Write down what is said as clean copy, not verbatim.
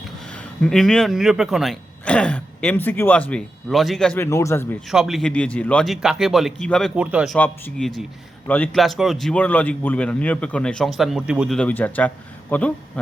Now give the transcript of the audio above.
নিরপেক্ষ নয়। এমসিকিউ আসবে, লজিক আসবে, নোটস আসবে, সব লিখে দিয়েছি। লজিক কাকে বলে, কিভাবে করতে হয় সব শিখিয়েছি। লজিক ক্লাস করো, জীবনে লজিক ভুলবে না। নিরপেক্ষ নয়, সংস্থান, মূর্তি, বৈধতা বিচার। চার কত?